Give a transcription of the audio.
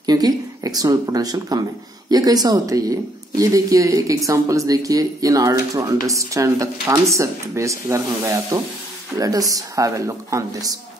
क्योंकि external potential कम है। ये कैसा होता है, ये देखिए एक एग्जांपल्स देखिए। In order to understand the concept base अगर हम गया तो let us have a look on this.